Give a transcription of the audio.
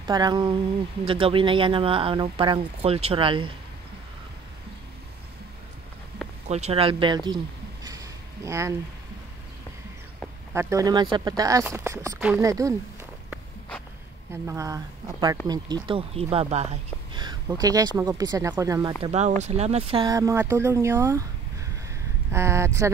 Parang gagawin na yan na ano, parang cultural building. Yan. At doon naman sa pataas, school na doon. Yan, mga apartment dito, iba bahay. Okay guys, mag-umpisa na ako na matrabaho. Salamat sa mga tulong nyo. At sana